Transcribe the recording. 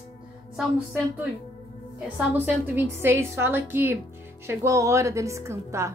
Salmo 126 fala que chegou a hora deles cantar.